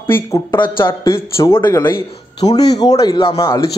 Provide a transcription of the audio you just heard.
குற்றச்சாட்டு சுவடுகளை துளி கூட இல்லாமல் அழிச்சு.